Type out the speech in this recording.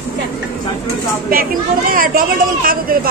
Packing করে দেয় আর double double কাগজ দেবে।